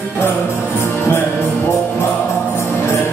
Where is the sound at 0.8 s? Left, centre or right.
Left.